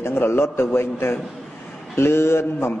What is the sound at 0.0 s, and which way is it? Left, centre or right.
A man's voice, left.